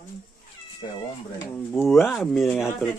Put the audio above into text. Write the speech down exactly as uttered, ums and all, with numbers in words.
Este hombre. Guau, miren esa tortilla.